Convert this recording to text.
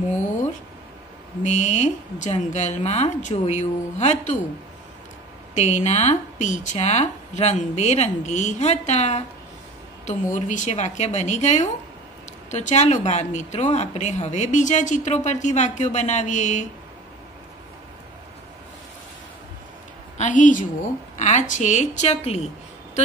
મોર મેં જંગલમાં જોયું હતું. તેના પીંછા રંગબેરંગી હતા. તો મોર વિશે વાક્ય બની ગયું. તો ચાલો બાળ મિત્રો, આપણે હવે બીજા ચિત્રો પરથી વાક્યો બનાવીએ. અહીં જુઓ, આ છે ચકલી. તો